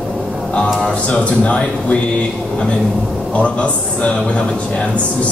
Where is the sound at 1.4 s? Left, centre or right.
Left.